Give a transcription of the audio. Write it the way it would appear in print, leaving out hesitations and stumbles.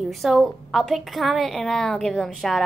So I'll pick a comment and I'll give them a shout out.